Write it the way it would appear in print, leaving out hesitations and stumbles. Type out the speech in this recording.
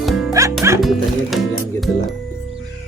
இதுக்கு தனியாக தண்ணி காமிக்கிறதில்ல.